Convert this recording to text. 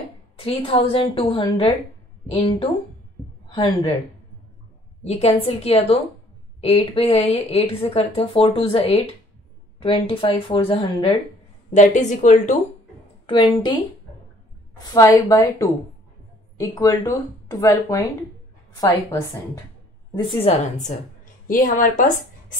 3200 into 100, ये cancel किया तो 8 पे है, ये 8 से करते हैं, 4 2 ज़ा 8, 25 4 ज़ा 100, that is equal to 25 by 2 equal to 12.5%। This is our answer. ये हमारे पास।